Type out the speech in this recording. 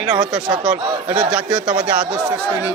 হতো সকল এটা জাতীয়তাবাদী আদর্শ সৈনিক।